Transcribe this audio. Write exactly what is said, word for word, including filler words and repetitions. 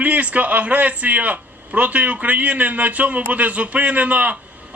Кремлівська агресія проти України на цьому буде зупинена.